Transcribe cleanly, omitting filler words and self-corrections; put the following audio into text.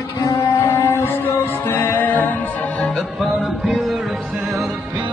Castle stands upon a pillar of salt.